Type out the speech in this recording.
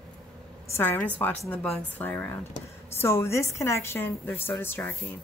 Sorry, I'm just watching the bugs fly around. So this connection, they're so distracting.